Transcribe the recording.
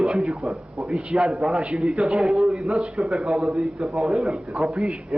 Çocuk var. O iki yani bana şimdi İlk defa o nasıl köpek avladı, ilk defa oraya mı gitti? Kapıyı.